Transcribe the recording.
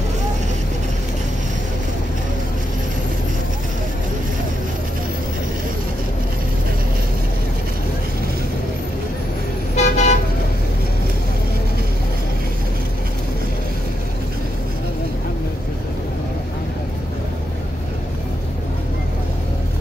(no speech)